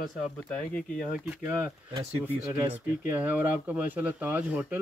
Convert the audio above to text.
आप बताएंगे कि यहाँ की क्या रेसिपी क्या है और आपका माशाल्लाह ताज होटल।